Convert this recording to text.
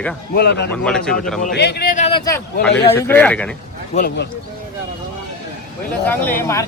का? बोला दादा, मनमाडचे मित्रांनो ते. आलेले शेतकरी या ठिकाणी. बोला बोला. चांगले.